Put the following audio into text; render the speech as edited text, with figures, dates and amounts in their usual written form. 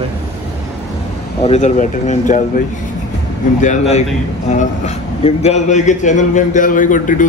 और इधर बैठे हुए इम्तियाज़ भाई। इम्तियाज़ भाई, हाँ, इम्तियाज़ भाई के चैनल में इम्तियाज़ भाई को इंट्रोड्यूस।